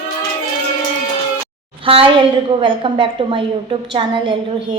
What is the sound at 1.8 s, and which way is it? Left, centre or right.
A woman's voice, right.